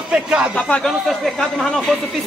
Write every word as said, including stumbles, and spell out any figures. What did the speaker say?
Pecado. Tá pagando seus pecados, mas não foi suficiente.